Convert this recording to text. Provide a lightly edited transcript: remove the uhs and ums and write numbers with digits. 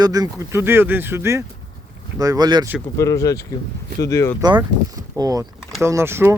Один туди, один сюди. Дай Валерчику пирожечків сюди отак. От. Це в нас що?